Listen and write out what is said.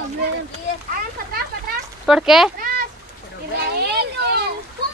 Hagan para atrás, para atrás. ¿Por qué? Israel.